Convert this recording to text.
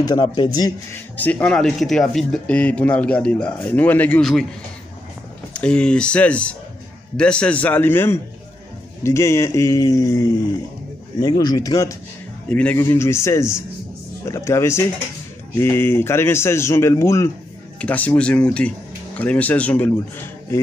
Tan ap pèdi, se ann ale ki te rapid e pou n al gade la. Nou wè nèg yo jwe e 16, dè 16 sa li menm, li genyen e nèg yo jwe 30, epi nèg yo vin jwe 16. L ap travèse, e 96 son bèl boul ki ta sipoze moute. 96 son bèl boul.